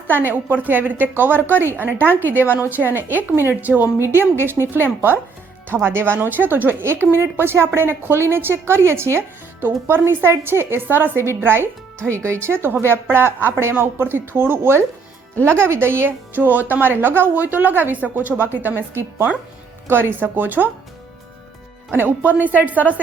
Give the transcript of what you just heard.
પાસ્તાને ઉપરથી આવી રીતે કવર કરી અને ઢાંકી દેવાનો છે અને 1 મિનિટ જેવો મીડિયમ ગેસની ફ્લેમ પર થવા દેવાનો છે. તો જો 1 મિનિટ પછી આપણે એને ખોલીને ચેક કરીએ છીએ તો ઉપરની સાઈડ છે એ સરસ એવી ડ્રાય થઈ ગઈ છે. તો હવે આપણે એમાં ઉપરથી થોડું ઓઇલ લગાવી દઈએ. જો તમારે લગાવવું હોય તો લગાવી શકો છો, બાકી તમે સ્કીપ પણ કરી શકો છો. અને ઉપરની સાઈડ સરસ.